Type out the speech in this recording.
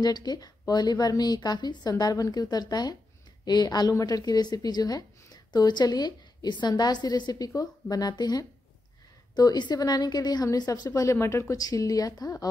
झंझट के पहली बार में ही काफ़ी शानदार बन के उतरता है ये आलू मटर की रेसिपी जो है। तो चलिए इस शानदार सी रेसिपी को बनाते हैं। तो इसे बनाने के लिए हमने सबसे पहले मटर को छील लिया था।